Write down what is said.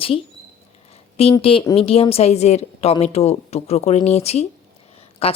তিনটে মিডিয়াম সাইজের টমেটো টুকরো করে নিয়েছি।